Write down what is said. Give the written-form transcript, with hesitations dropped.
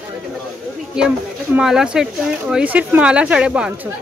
ये माला सेट है और ये सिर्फ माला 550।